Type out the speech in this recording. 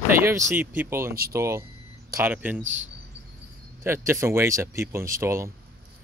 Hey, you ever see people install cotter pins? There are different ways that people install them.